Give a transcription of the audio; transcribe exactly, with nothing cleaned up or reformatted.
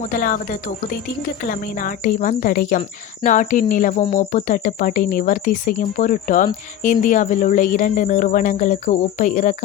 முதலாவது தொகுதி திங்கட்கிழமை நாட்டை வந்தடையும். நாட்டில் நிலவும் உப்பு தட்டுப்பாட்டை நிவர்த்தி செய்யும் பொருட்டு இந்தியாவில் உள்ள இரண்டு நிறுவனங்களுக்கு உப்பை இறக்க.